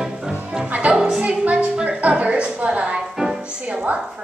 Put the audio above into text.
I don't see much for others, but I see a lot for